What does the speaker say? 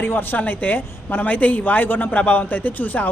వర్షాలను అయితే మనమైతే ఈ వాయుగుండం ప్రభావంతో అయితే చూసే.